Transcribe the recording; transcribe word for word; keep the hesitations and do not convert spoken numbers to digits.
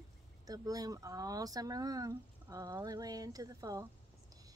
They'll bloom all summer long, all the way into the fall.